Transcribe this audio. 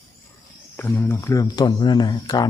ตอนนี้มันต้องเริ่มต้นเพราะฉะนั้นนะการ